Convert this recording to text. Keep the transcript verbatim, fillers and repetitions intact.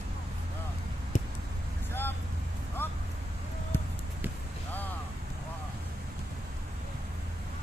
Ya. Siap. Up. Ya.